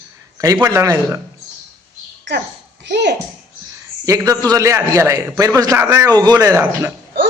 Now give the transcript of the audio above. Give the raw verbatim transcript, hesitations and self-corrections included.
काही पडला नाही तुझा. का हे? एकदा तुझा लय आत गेलाय पहिल्यापासून, आता उगवलाय आतनं.